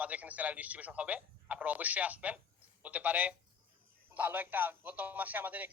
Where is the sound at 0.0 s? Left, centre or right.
Centre.